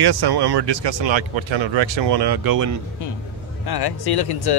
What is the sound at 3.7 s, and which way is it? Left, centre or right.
Speech, left.